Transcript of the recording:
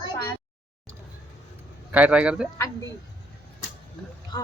काय ट्राय करते? अंडी.